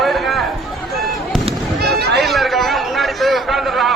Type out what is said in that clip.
சைடுல இருக்கவங்க முன்னாடி போய் உட்கார்ந்துடலாம்.